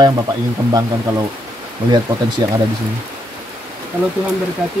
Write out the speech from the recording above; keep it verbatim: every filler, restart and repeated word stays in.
Yang Bapak ingin kembangkan kalau melihat potensi yang ada di sini? Kalau Tuhan berkati.